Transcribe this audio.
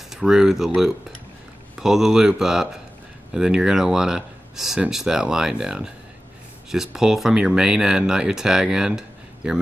Through the loop. Pull the loop up, and then you're going to want to cinch that line down. Just pull from your main end, not your tag end, your